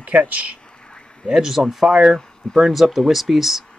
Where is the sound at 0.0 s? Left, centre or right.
Right.